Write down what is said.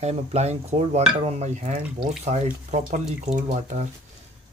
I am applying cold water on my hand, both sides, properly cold water.